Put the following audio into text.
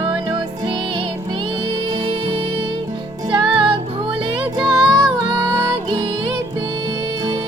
স্মৃতি যাক ভুলে যাওয়া গীতি।